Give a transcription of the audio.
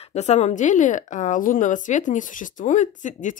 На самом деле лунного света не существует.